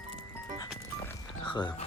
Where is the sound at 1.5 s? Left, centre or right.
Centre.